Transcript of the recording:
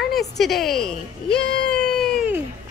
Harness today. Yay!